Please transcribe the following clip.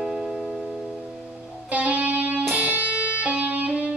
(no speech)